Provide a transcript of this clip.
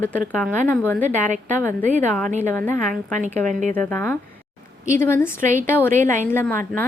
கொடுத்துருக்காங்க. நம்ம வந்து டைரெக்டாக வந்து இதை ஆணியில் வந்து ஹேங் பண்ணிக்க வேண்டியது தான். இது வந்து ஸ்ட்ரைட்டாக ஒரே லைனில் மாட்டினா.